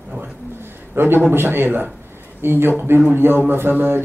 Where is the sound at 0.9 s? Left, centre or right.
Right.